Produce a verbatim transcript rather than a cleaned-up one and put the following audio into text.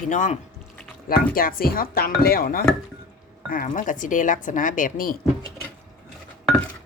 พี่น้อง หลังจากสิเฮาตำแล้วเนาะ อ่ามันก็สิได้ลักษณะแบบนี้